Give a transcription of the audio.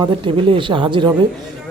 আমাদের টেবিলে এসে হাজির হবে।